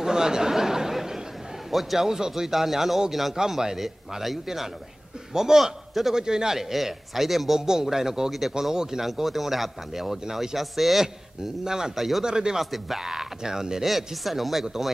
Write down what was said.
このわけや。おっちゃん嘘ついたはんねん、あの大きな看板やで。まだ言うてないのかい。ボンボン、ちょっとこっちおいなれ。ええ、最電ボンボンぐらいのこう来て、この大きなん買うてもらはったんで、大きなお医者っせ。んなまんたよだれ出ますって、バーってなんでね、小さいのうまいことお前。